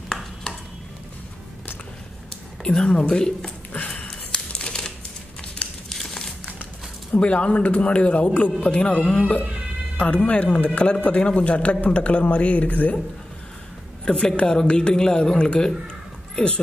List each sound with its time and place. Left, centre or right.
2.6 s a woman's voice: left
4.1 s typewriter: left
5.9 s crumpling: centre
7.1 s speech: left
14.0 s a woman's voice: centre